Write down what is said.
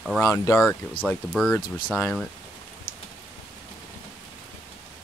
Around dark, it was like the birds were silent.